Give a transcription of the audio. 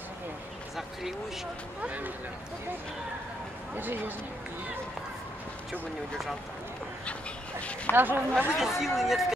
За кривущ. Держи, держи. Чего бы не удержал-то? Да уже. Силы нет.